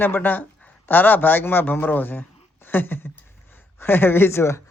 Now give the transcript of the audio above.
બટા, તારા ભાગમાં ભમરો છે. વિશ્વ.